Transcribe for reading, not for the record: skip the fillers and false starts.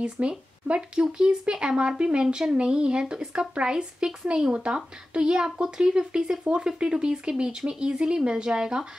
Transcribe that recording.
में। बट क्योंकि इस पे MRP mention नहीं है तो इसका प्राइस फिक्स नहीं होता, तो ये आपको 350 से 450 रुपीज़ के बीच में इजीली मिल जाएगा।